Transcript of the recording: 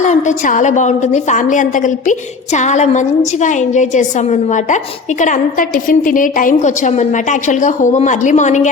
అంటే చాలా బాగుంటుంది. ఫ్యామిలీ అంతా కలిపి చాలా మంచిగా ఎంజాయ్ చేస్తామన్నమాట. ఇక్కడ అంతా టిఫిన్ తినే టైంకి వచ్చామన్నమాట. యాక్చువల్గా హోమం అర్లీ మార్నింగ్.